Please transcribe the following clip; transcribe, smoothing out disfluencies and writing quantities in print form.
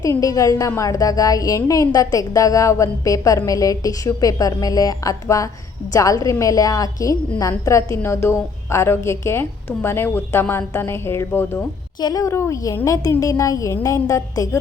ತಿಂಡಿಗಳನ್ನ ಮಾಡಿದಾಗ ಎಣ್ಣೆಯಿಂದ ತೆಗೆದಾಗ ಒಂದು ಪೇಪರ್ ಮೇಲೆ, ಟಿಶ್ಯೂ ಪೇಪರ್ ಮೇಲೆ ಅಥವಾ ಜಾಲರಿ ಮೇಲೆ ಹಾಕಿ ನಂತರ ತಿನ್ನೋದು ಆರೋಗ್ಯಕ್ಕೆ ತುಂಬಾ ಉತ್ತಮ ಅಂತಲೇ ಹೇಳ್ಬೋದು. ಕೆಲವರು ಎಣ್ಣೆ ತಿಂಡಿನ ಎಣ್ಣೆಯಿಂದ ತೆಗೆದ.